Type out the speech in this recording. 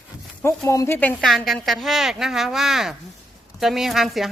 ทุกมุมที่เป็นการกันกระแทกนะคะว่า จะมีความเสีย